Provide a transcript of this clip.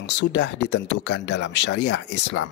Sudah ditentukan dalam syariah Islam.